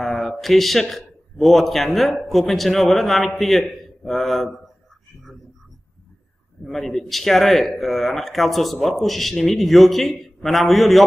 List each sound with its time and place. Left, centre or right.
0.0 s a man's voice: centre
6.6 s speech: centre